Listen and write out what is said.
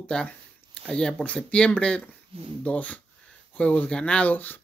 Allá por septiembre, 2 juegos ganados.